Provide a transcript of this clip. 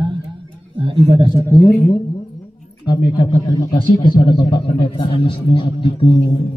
Ibadah syukur. Kami ucapkan terima kasih kepada Bapak Pendeta Alisno Abdiko.